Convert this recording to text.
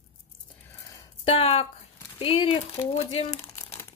Так, переходим.